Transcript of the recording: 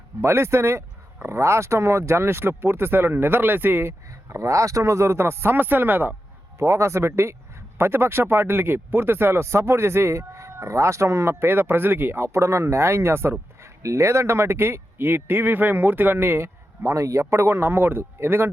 బలిస్తేనే రాష్ట్రంలో జర్నలిస్టులు పూర్తి స్థాయిలో నిద్రలేసి రాష్ట్రంలో జరుగుతున్న సమస్యల మీద ఫోకస్ పెట్టి ప్రతిపక్ష పార్టీలకి పూర్తి స్థాయిలో సపోర్ట్ చేసి రాష్ట్రంలో ఉన్న పేద ప్రజలకి అప్పుడన్నా న్యాయం చేస్తారు. లేదంటే మటుకి ఈ TV5 మూర్తి గారిని మనం ఎప్పటికీ కూడా నమ్మకూడదు. ఎందుకంటే.